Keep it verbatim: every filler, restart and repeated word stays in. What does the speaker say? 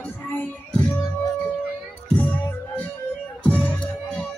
ชัย